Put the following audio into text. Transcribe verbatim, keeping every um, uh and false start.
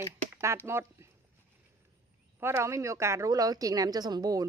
ตัดหมด เพราะเราไม่มีโอกาสรู้เราว่ากิ่งไหนมันจะสมบูรณ์